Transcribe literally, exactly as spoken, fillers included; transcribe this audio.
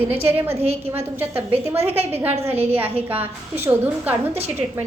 दिनचर्येमध्ये किंवा तुमच्या तब्येतीमध्ये काही बिघाड झालेली आहे का, ती शोधून काढून तशी ट्रीटमेंट.